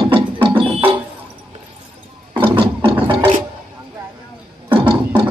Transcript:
(no speech)